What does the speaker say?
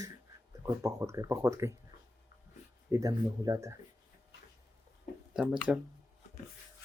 Такою походкою. Ідемо ми гуляти. Та матер.